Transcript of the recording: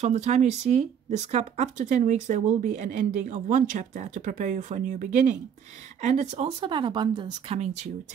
From the time you see this cup up to 10 weeks, there will be an ending of one chapter to prepare you for a new beginning. And it's also about abundance coming to you.